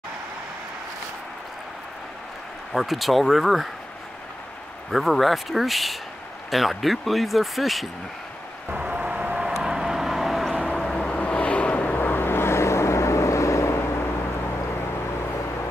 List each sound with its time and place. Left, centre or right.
2.7 s speech: centre
4.9 s speech: centre
8.7 s rain: centre
9.5 s vehicle: centre
10.5 s vehicle: centre; by 14.0 s left